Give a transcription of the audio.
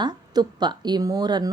ತುಪ್ಪ ಈ ಮೂರನ್ನು.